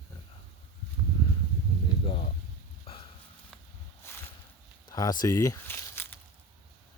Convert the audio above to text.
ตรงนี้ก็ ทาสี